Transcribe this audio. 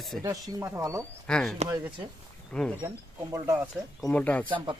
এটা শিং মাথা ভালো, হ্যাঁ। শিং হয়ে গেছে। দেখেন কম্বলটা আছে, কম্বলটা আছে। চাম্পাতলা।